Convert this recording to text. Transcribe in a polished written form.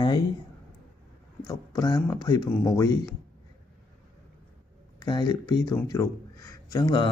យ15 26 ផ្កាយលេខ2ទ្រុងជ្រូកអញ្ចឹង។